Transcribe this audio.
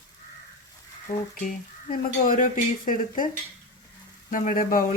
Okay, നമുക്ക് ഓരോ piece എടുത്ത് നമ്മുടെ ബൗൾ.